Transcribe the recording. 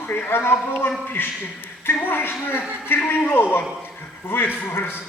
А на Оболонь пішки. Ти можеш мене терміново витверзити?